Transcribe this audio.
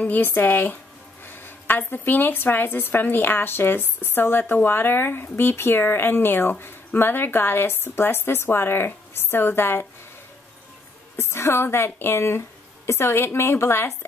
You say, as the phoenix rises from the ashes, so let the water be pure and new. Mother Goddess, bless this water so it may bless